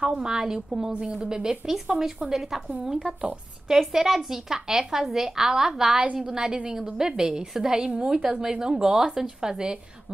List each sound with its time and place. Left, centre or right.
0.0 s speech: centre
3.6 s speech: centre